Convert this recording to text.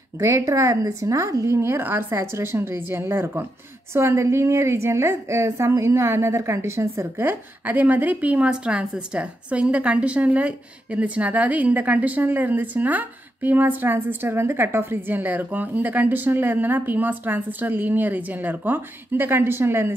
கிரேட்டராக இருந்துச்சுன்னா linear R saturation ரீஜியனில் இருக்கும். So அந்த லீனியர் ரீஜியனில் சம் இன்னும் அனதர் கண்டிஷன்ஸ் இருக்குது. அதே மாதிரி பிமாஸ் டிரான்சிஸ்டர். ஸோ இந்த கண்டிஷனில் இருந்துச்சுன்னா, அதாவது இந்த கண்டிஷனில் இருந்துச்சுன்னா பிமாஸ் டிரான்சிஸ்டர் வந்து கட் ஆஃப் ரீஜியனில் இருக்கும். இந்த கண்டிஷனில் இருந்ததுன்னா பிமாஸ் டிரான்சிஸ்டர் லீனியர் ரீஜியனில் இருக்கும். இந்த கண்டிஷனில்.